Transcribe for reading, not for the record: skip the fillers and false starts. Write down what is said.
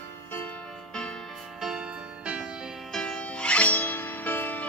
(no speech)